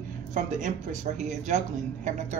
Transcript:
from the Empress right here, juggling, having a third.